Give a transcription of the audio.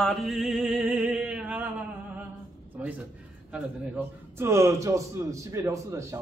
哩啊啦啦，什么意思？他的人说，这就是西贝流士的小。